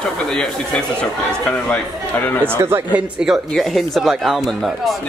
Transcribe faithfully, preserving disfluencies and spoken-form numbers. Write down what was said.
Chocolate that you actually taste the chocolate. It's kind of like, I don't know. It's got like hints. You got you get hints of like almond nuts.